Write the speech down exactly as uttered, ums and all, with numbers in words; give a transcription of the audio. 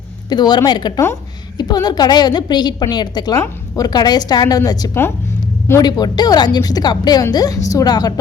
இது ஓரமாக இருக்கட்டும். இப்போ வந்து ஒரு கடாயை வந்து ப்ரீ ஹீட் பண்ணி எடுத்துக்கலாம். ஒரு கடாயை ஸ்டாண்டை வந்து வச்சுப்போம். மூடி போட்டு ஒரு அஞ்சு நிமிஷத்துக்கு அப்படியே வந்து சூடாகட்டும்.